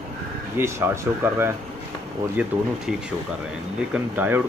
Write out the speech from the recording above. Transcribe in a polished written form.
ये short show कर रहा है और ये दोनों ठीक शो कर रहे हैं, लेकिन डायोड।